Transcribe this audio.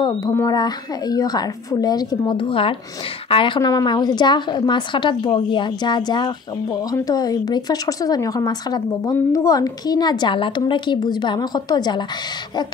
ভোমরা ইয়ে খার, ফুলের মধু খার। আর এখন আমার মা কইছে, "যা মাছ কাটাত ব গিয়া, যা, যা, এখন তো ব্রেকফাস্ট করছো জানি, এখন মাছ কাটাত ব।" বন্ধুগণ, কি না জ্বালা, তোমরা কি বুঝবা আমার কত জ্বালা। এক।